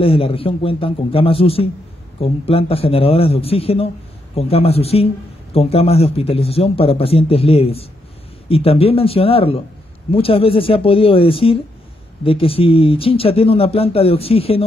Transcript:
De la región cuentan con camas UCI, con plantas generadoras de oxígeno, con camas UCIN, con camas de hospitalización para pacientes leves. Y también mencionarlo, muchas veces se ha podido decir de que si Chincha tiene una planta de oxígeno,